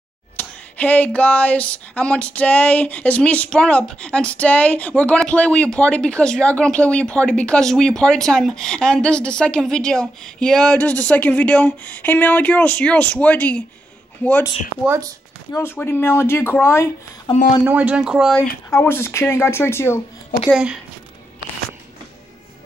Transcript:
Hey guys, I'm on today is me Spawn Up, and today we're gonna play Wii U Party because we are gonna play Wii U Party because it's Wii U Party time, and this is the second video. Yeah, this is the second video. Hey man, like you're all sweaty. What? You're all sweaty, man. Do you cry? No, I didn't cry. I was just kidding. I tricked you. Okay.